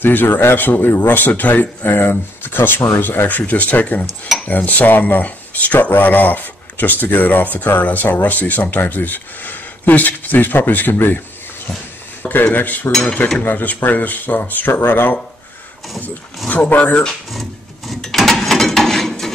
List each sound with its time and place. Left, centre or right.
0.0 s speech: left
12.2 s speech: left
12.9 s cutlery: left
13.4 s speech: left
16.4 s speech: left
17.3 s a sound: centre
18.0 s mechanisms: centre